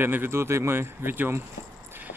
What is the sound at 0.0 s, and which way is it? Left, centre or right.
Speech, right.